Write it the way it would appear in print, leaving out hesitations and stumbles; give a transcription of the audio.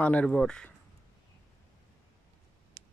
পানের বর।